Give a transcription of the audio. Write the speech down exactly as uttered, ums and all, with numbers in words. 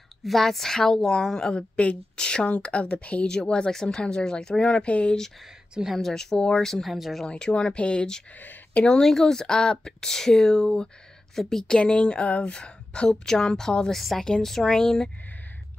That's how long of a big chunk of the page it was. Like sometimes there's like three on a page, sometimes there's four, sometimes there's only two on a page. It only goes up to the beginning of Pope John Paul the Second's reign.